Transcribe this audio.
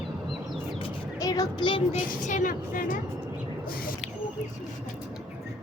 Aeroplane দেখছেন আপনারা, খুবই সুন্দর।